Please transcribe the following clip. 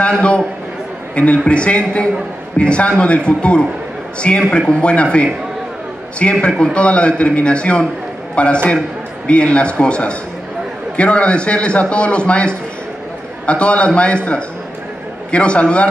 Pensando en el presente, pensando en el futuro, siempre con buena fe, siempre con toda la determinación para hacer bien las cosas. Quiero agradecerles a todos los maestros, a todas las maestras. Quiero saludar.